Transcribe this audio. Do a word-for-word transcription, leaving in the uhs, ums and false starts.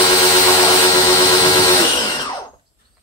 (no speech)